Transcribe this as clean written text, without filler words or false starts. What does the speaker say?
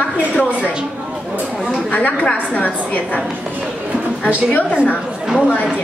Пахнет розой. Она красного цвета. А живёт она в Муладе.